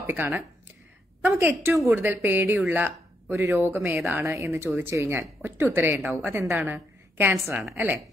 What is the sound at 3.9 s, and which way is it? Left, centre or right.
Speech, right.